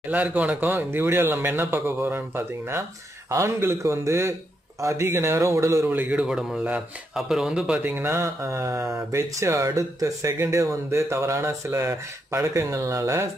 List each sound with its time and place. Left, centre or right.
0.1 s speech: centre; by 5.9 s right
5.9 s speech: centre
6.2 s speech: centre
7.8 s speech: right